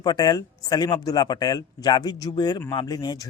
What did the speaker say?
Patel, Salim Abdullah Patel, Javid Zuber મામલીને.